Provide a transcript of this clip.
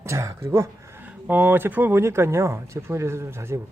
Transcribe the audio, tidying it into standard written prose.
자, 그리고 제품을 보니까요. 제품에 대해서 좀 자세히 볼게요.